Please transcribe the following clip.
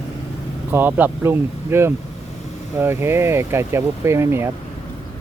ขอปรับปรุงเริ่ม โอเค ไก่เจียวบุฟเฟ่ไม่มีครับ